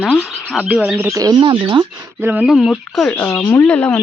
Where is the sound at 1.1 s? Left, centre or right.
Right.